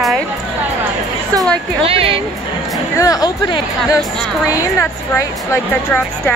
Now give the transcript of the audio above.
So like the opening, the screen that's right, like that drops down.